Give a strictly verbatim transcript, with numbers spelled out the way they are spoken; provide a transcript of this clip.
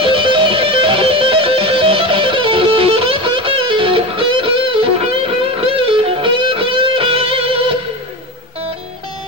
(no speech)